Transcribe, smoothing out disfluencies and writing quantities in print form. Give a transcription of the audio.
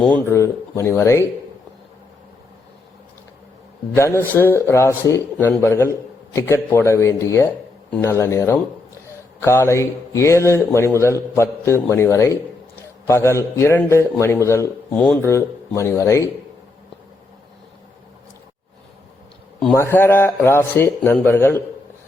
3 மணி வரை. தனுசு ராசி நண்பர்கள் டிக்கெட் போட வேண்டிய நல்ல நேரம் காலை 7 மணி முதல் 10 மணி வரை, பகல் 2 மணி முதல் 3 மணி வரை. மகர ராசி நண்பர்கள்.